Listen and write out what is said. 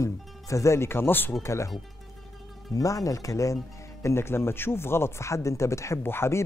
فذلك نصرك له. معنى الكلام إنك لما تشوف غلط في حد أنت بتحبه، حبيبك.